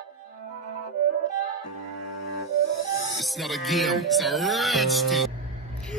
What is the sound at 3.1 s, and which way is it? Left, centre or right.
A woman's voice, centre.